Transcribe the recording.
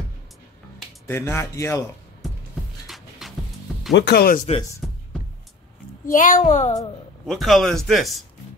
They're not yellow. What color is this? Yellow. What color is this?